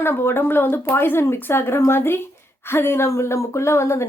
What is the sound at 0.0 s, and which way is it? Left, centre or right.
A woman's voice, left.